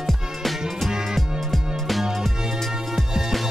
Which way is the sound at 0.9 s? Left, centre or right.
Centre.